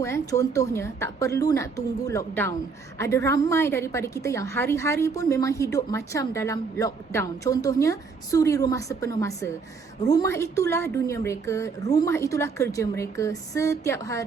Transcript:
Contohnya, tak perlu nak tunggu lockdown. Ada ramai daripada kita yang hari-hari pun memang hidup macam dalam lockdown. Contohnya, suri rumah sepenuh masa. Rumah itulah dunia mereka, rumah itulah kerja mereka setiap hari.